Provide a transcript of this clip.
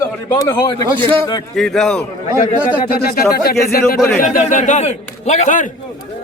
কি দেখো, সব কেজির উপরে।